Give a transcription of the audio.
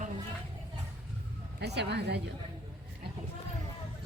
હર્ષા પાસે જાજો.